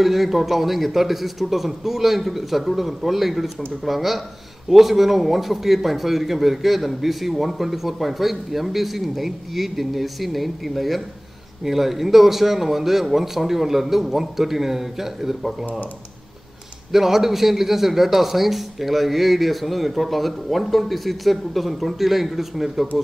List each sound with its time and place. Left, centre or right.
0.0 s a man's voice: centre
16.9 s a man's voice: centre